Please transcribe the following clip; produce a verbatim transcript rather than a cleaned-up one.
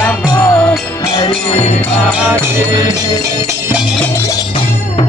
Rama, Hare Hare.